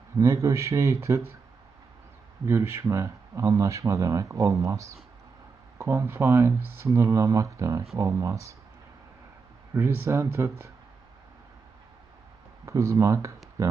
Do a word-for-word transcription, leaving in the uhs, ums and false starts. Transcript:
Negotiated, görüşme, anlaşma demek, olmaz. Confine, sınırlamak demek, olmaz. Resented, kızmak.